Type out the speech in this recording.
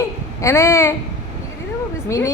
এনে মিনি।